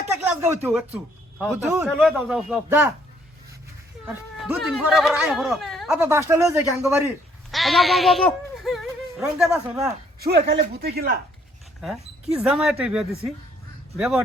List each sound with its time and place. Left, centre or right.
0.3 s speech: centre
4.0 s speech: centre
10.2 s speech: right
12.3 s speech: centre